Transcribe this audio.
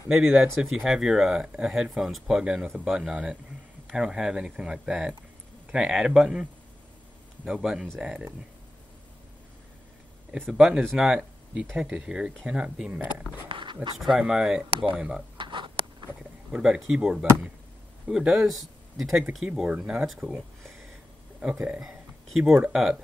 Maybe that's if you have your headphones plugged in with a button on it. I don't have anything like that. Can I add a button? No buttons added. If the button is not detected here, it cannot be mapped. Let's try my volume up. Okay, what about a keyboard button? Ooh, it does detect the keyboard. Now that's cool. Okay, keyboard up.